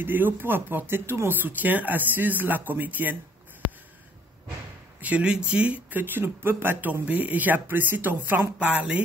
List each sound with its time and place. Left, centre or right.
0.0 s speech: right
5.0 s speech: right
8.5 s speech: right